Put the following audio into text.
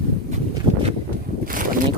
วันนี้